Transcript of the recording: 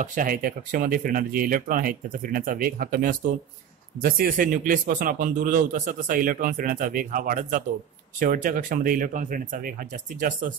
कक्ष आहे, त्या कक्षेमध्ये फिरणारे जे इलेक्ट्रॉन आहेत त्याचा फिरण्याचा वेग हा कमी असतो. जसे जसे न्यूक्लियसपासून आपण दूर जाऊ तसं तसा इलेक्ट्रॉन फिरण्याचा वेग हा वाढत जातो. शेवटच्या कक्षामध्ये इलेक्ट्रॉन फिरण्याचा वेग हा जास्तीत जास्त असतो.